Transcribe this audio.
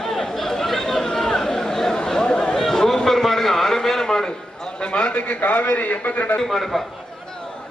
Super மாடுங்க, அருமையான மாடு. இந்த மாட்டுக்கு காவேரி 82 மாடுப்பா.